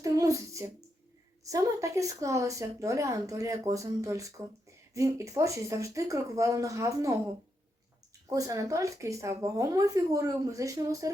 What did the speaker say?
Музиці. Саме так і склалася доля Анатолія Кос-Анатольського. Він і творчість завжди крокували нога в ногу. Кос-Анатольський став вагомою фігурою в музичному середовищі.